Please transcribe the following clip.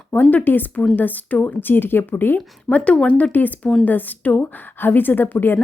1 tea ಸ್ಪೂನ್ದಷ್ಟು ಜೀರಿಗೆ ಪುಡಿ ಮತ್ತು 1 ಟೀ ಸ್ಪೂನ್ದಷ್ಟು ಹವಿಜದ ಪುಡಿಯನ್ನು.